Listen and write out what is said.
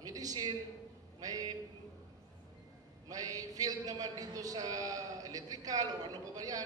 Medicine, may field naman dito sa electrical o ano pa ba yan.